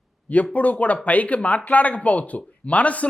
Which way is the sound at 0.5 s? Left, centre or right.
Left.